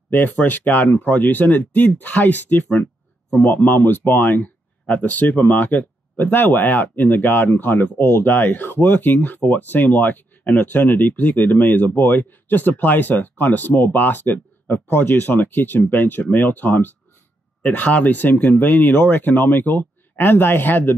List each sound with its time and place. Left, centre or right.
0.1 s speech: left